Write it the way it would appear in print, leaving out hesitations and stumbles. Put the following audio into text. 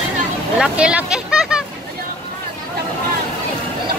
Laki-laki.